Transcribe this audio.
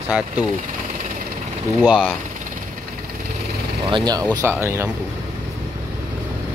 Satu, dua. Banyak rosak ni lampu.